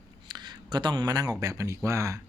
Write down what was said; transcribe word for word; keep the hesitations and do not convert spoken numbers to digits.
ก็ต้องมานั่งออกแบบกันอีกว่า